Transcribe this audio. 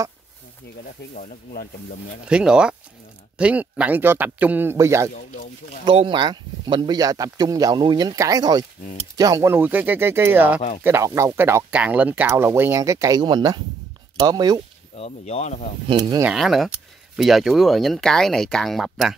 Như cái đó thiến rồi nó cũng lên trùm lùm nữa. Thiến nữa. Thiến đặng cho tập trung bây giờ đôn mà mình bây giờ tập trung vào nuôi nhánh cái thôi. Chứ không có nuôi cái đọt đâu. Cái đọt càng lên cao là quay ngang cái cây của mình đó, ốm yếu, ốm mà gió nó phải không? Ừ, nó ngã nữa. Bây giờ chủ yếu là nhánh cái này càng mập nè.